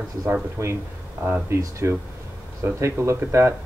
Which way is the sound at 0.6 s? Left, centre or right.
Right.